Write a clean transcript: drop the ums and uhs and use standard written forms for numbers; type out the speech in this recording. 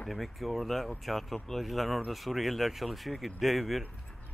Demek ki orada o kağıt toplayıcıların orada Suriyeliler çalışıyor ki dev bir.